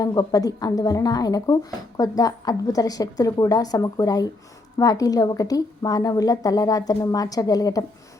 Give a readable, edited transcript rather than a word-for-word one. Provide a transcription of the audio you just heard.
గొప్పది. అందువలన ఆయనకు కొంత అద్భుత శక్తులు కూడా సమకూరాయి. వాటిల్లో ఒకటి మానవుల తలరాతను మార్చగలగటం.